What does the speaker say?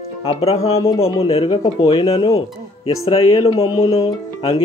అబ్రహాము మమ్ము నెరుగకపోయినను ఇశ్రాయేలు మమ్మును.